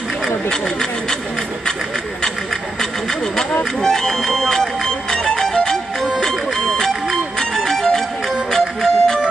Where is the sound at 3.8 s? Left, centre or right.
Centre.